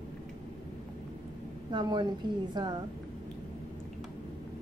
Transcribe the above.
Not more than peas, huh?